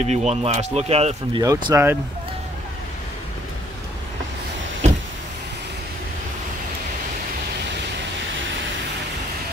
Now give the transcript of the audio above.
Give you one last look at it from the outside.